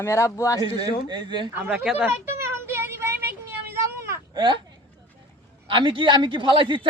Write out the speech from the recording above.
আমি আর আব্বু আসতেছি। এই যে আমরা কেদা তুমি এখন দিয়ে দিবা, এই ব্যাগ নিয়ে আমি যাবো না। হ্যাঁ? আমি কি ফালাইছি?